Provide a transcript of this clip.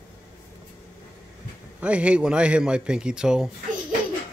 I hate when I hit my pinky toe.